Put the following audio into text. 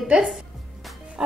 This.